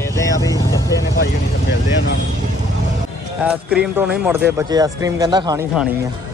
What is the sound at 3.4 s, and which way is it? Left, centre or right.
Speech, centre.